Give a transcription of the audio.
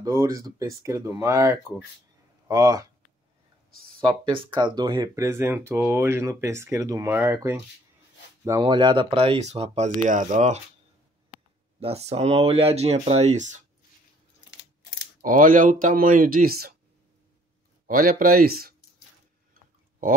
Do Pesqueiro do Marco. Ó, só pescador representou hoje no Pesqueiro do Marco, hein? Dá uma olhada pra isso, rapaziada, ó. Dá só uma olhadinha pra isso. Olha o tamanho disso. Olha pra isso.